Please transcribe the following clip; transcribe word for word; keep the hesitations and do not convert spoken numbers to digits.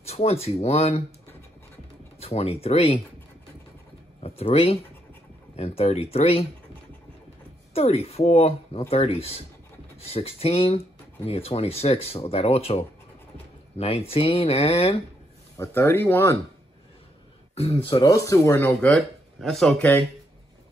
twenty-one, twenty-three, a three, and thirty-three, thirty-four, no thirties, sixteen, we need a twenty-six, or that ocho, nineteen, and a thirty-one. So those two were no good. That's okay.